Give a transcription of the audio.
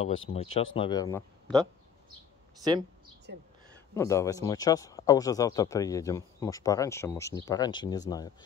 Восьмой час, наверное. Да? 7? 7. Ну да, восьмой час. А уже завтра приедем. Может, пораньше, может, не пораньше, не знаю.